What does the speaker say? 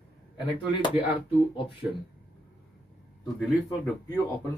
And actually there are two options to deliver the pure open